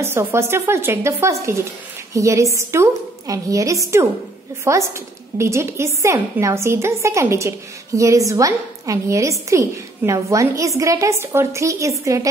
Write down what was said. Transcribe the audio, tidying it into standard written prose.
So first of all, check the first digit. Here is 2 and here is 2. First digit is same. Now see the second digit. Here is 1 and here is 3. Now 1 is greatest or 3 is greatest?